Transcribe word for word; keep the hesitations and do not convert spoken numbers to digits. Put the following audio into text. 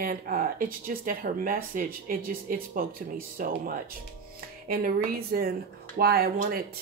And uh, it's just that her message, it just, it spoke to me so much. And the reason why I wanted